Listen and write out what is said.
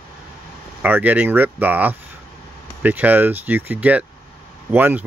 are getting ripped off because you could get ones